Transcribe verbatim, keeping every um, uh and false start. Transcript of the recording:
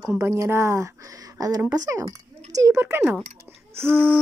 Acompañar a, a dar un paseo. Sí, ¿por qué no?